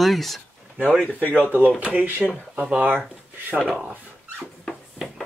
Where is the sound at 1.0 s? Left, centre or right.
Left.